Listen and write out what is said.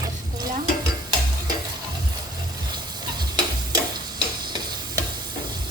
Tapos kulang.